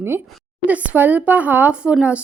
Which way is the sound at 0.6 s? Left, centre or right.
Centre.